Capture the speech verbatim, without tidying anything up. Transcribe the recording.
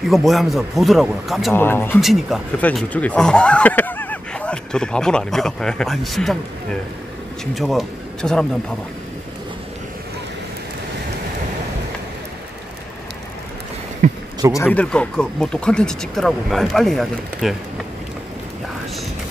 이거 뭐야 하면서 보더라고요. 깜짝 놀랐네. 아, 김치니까. 캡사이신 저쪽에 있어요. 아. 저도 바보는 아닙니다. 아니 심장. 예. 지금 저거 저 사람들 한번 봐봐. 저분들 자기들 거 그 뭐 또 컨텐츠 찍더라고. 네. 빨리 빨리 해야 돼. 예. 야 씨.